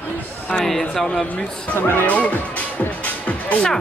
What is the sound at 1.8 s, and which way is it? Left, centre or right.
Speech, left.